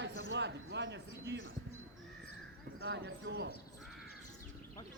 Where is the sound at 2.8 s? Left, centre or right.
Right.